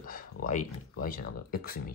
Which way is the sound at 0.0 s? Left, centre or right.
Left.